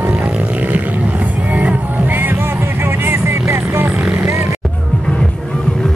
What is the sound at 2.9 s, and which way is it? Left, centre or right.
Vehicle, right.